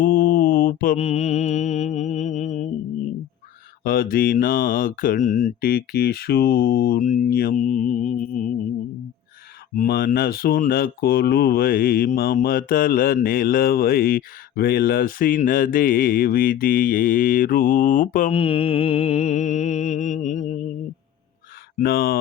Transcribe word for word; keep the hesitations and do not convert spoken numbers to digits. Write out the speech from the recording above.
రూపం అది నా కంటికి శూన్యం. మనసున కొలువై మమతల నెలవై వెలసిన దేవిది ఏ రూపం? నా.